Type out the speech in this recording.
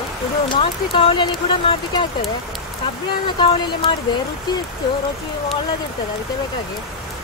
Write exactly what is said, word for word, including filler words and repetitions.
ಇದು non stick ಕಾವಲಿಯಲ್ಲಿ ಕೂಡ ಮಾಡಲಿಕ್ಕೆ ಆಗ್ತದೆ. ಕಬ್ಬಿಣದ ಕಾವಲಿಯಲ್ಲಿ ಮಾಡಿದರೆ ರುಚಿ ಹೆಚ್ಚು, ರುಚಿ ಒಳ್ಳೆದಿರ್ತದೆ. ಅದಕ್ಕೆ ಬೇಕಾಗಿ.